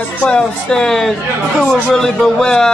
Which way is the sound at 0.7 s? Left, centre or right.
Centre.